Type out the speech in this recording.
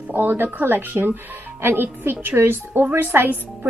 All the collection, and it features oversized